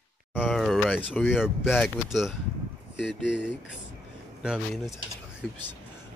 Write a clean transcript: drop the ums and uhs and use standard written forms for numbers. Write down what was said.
Alright, so we are back with the digs. Now I mean the test pipes.